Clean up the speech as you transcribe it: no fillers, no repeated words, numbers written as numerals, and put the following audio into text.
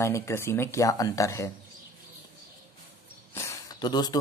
रासायनिक कृषि में क्या अंतर है। तो दोस्तों।